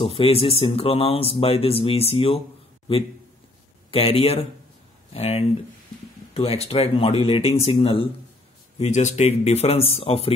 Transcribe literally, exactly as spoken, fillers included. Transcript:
So phase is synchronized by this V C O with carrier, and to extract modulating signal we just take difference of frequency.